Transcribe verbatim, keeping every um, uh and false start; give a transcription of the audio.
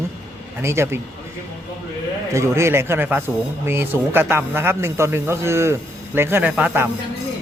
อันนี้จะเป็น จะอยู่ที่แรงเคลื่อนไฟฟ้าสูง มีสูงกับต่ำนะครับหนึ่งต่อหนึ่งก็คือแรงเคลื่อนไฟฟ้าต่ำ